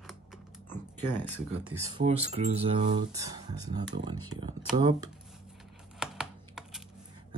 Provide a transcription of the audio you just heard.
Okay, so we got these four screws out. There's another one here on top.